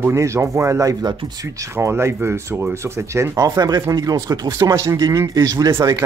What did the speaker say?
Abonnés, j'envoie un live là tout de suite, je serai en live sur cette chaîne. Enfin bref, mon Iglo, on se retrouve sur ma chaîne gaming et je vous laisse avec la